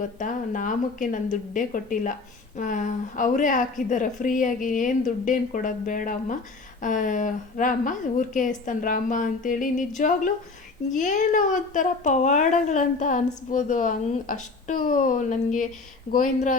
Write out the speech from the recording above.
ಗೊತ್ತಾ, ನಾಮಕ್ಕೆ ನಾನು ದುಡ್ಡೇ ಕೊಟ್ಟಿಲ್ಲ, ಅವರೇ ಹಾಕಿದ್ದಾರೆ ಫ್ರೀಯಾಗಿ, ಏನು ದುಡ್ಡೇನು ಕೊಡೋದು ಬೇಡ ಅಮ್ಮ, ರಾಮ ಊರ್ಕೆ ಎಸ್ತಾನೆ ರಾಮ ಅಂತೇಳಿ. ನಿಜವಾಗ್ಲೂ ಏನೋ ಒಂಥರ ಪವಾಡಗಳಂತ ಅನಿಸ್ಬೋದು. ಹಂಗೆ ಅಷ್ಟು ನನಗೆ ಗೋವಿಂದರಾಜ.